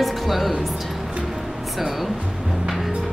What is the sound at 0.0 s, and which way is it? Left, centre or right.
Music, centre.